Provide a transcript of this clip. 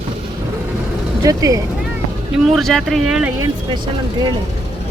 ಜ್ಯೋತಿ, ನಿಮ್ಮೂರು ಜಾತ್ರೆ ಹೇಳ, ಏನು ಸ್ಪೆಷಲ್ ಅಂತ ಹೇಳಿ.